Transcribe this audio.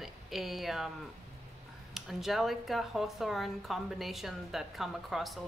A Angelica Hawthorn combination that come across a